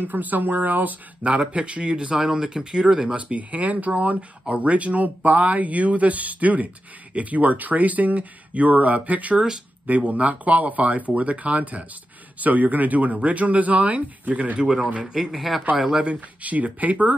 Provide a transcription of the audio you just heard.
From somewhere else, not a picture you design on the computer. They must be hand-drawn, original by you, the student. If you are tracing your pictures, they will not qualify for the contest. So you're going to do an original design. You're going to do it on an 8.5 by 11 sheet of paper.